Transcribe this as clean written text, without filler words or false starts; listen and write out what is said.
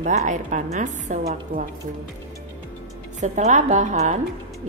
Air panas sewaktu-waktu. Setelah bahan